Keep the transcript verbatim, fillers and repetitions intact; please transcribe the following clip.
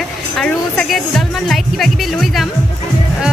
আৰু চাগে দুডালমান লাইট কিবা কিবি লৈ যাম।